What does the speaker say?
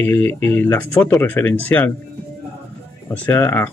la foto referencial, o sea,